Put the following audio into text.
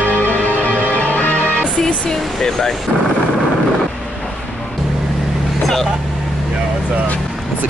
See you soon. Okay, bye. What's up? Yo, what's up? What's the